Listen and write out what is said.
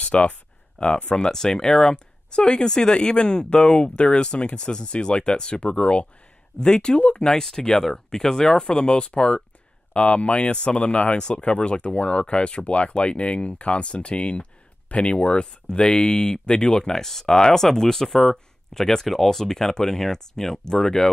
Stuff from that same era. So you can see that even though there is some inconsistencies like that Supergirl, they do look nice together because they are, for the most part, minus some of them not having slipcovers like the Warner Archives for Black Lightning, Constantine, Pennyworth. They do look nice. I also have Lucifer, which I guess could also be kind of put in here. It's, you know, Vertigo.